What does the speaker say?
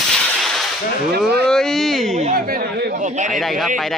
เฮ้ย ไปได้ครับไปได้